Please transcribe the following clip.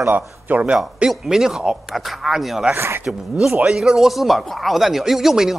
呢，叫什么呀？哎呦，没拧好，啊，咔拧来，嗨，就无所谓，一根螺丝嘛，咵我再拧，哎呦，又没拧。